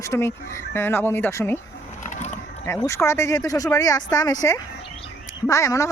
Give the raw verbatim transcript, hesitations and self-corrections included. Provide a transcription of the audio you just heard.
অষ্টমী, নবমী, দশমী। গুসকরাতে যেহেতু শ্বশুরবাড়ি আসতাম এসে, বা এমনও।